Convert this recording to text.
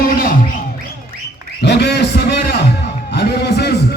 Lokesh Sagora Adoor versus.